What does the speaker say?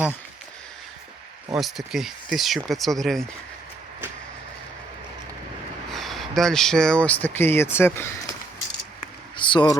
Ось такий, 1500 гривень. Далі ось такий є цеп. 40.